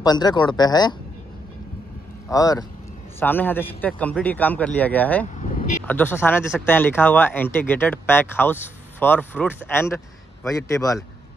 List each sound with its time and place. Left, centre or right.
0.0 s speech: centre
2.2 s a man's voice: centre
5.4 s vehicle: left
5.9 s speech: centre